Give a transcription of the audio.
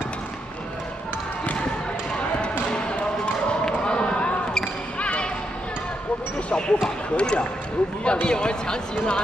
我们这小步伐可以啊，牛逼啊！我强行拉。